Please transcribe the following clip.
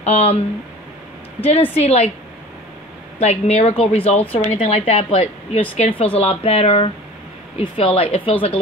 Didn't see like miracle results or anything like that, but your skin feels a lot better. You feel like it feels like a